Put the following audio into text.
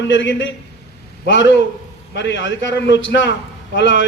జరిగింది. వారు మరి అధికారంలో వచ్చిన వాళ్ళ.